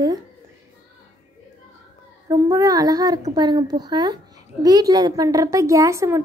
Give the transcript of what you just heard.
ரொம்பவே அழகாக இருக்குது பாருங்கள் புகை. வீட்டில் இது பண்ணுறப்ப கேஸை மட்டும்.